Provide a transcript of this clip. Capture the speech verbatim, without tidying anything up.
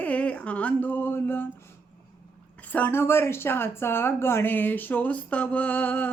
आंदोलन. सण वर्षाचा गणेशोत्सव.